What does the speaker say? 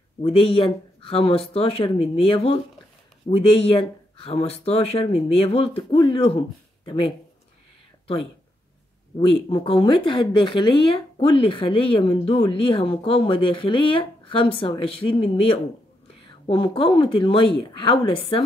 وديا 15 من 100 فولت، وديا 15 من 100 فولت، كلهم تمام. طيب ومقاومتها الداخلية، كل خلية من دول ليها مقاومة داخلية 25 من 100 أوم، ومقاومة المية حول السمك.